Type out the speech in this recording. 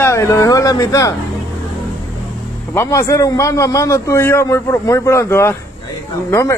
Llave, lo dejó a la mitad. Vamos a hacer un mano a mano tú y yo muy, muy pronto, ¿ah? No me,